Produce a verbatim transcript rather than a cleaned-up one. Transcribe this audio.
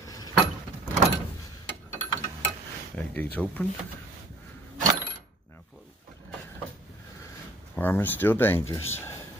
That gate's open. Now closed. Farming's still dangerous.